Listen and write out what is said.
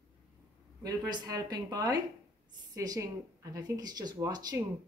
Wilbur's helping by sitting, and I think he's just watching.